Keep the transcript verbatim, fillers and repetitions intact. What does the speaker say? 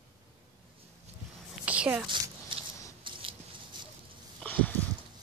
Okay.